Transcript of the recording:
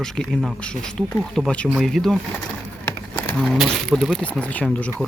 Трошки інакшу штуку. Хто бачив моє відео, можете подивитись, надзвичайно дуже хороша.